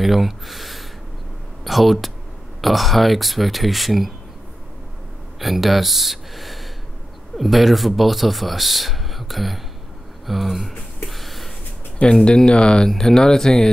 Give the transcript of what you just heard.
You don't hold a high expectation, and that's better for both of us. Okay. And then another thing.